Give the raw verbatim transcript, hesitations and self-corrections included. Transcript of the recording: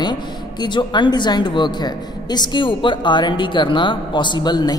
कि जो अनडिजाइंड वर्क है इसके ऊपर are and D करना पॉसिबल नहीं।